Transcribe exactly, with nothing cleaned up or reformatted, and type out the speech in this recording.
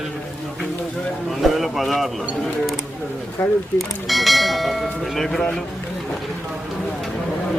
రెండు వేల పదహారులో. ఎన్ని ఎకరాలు?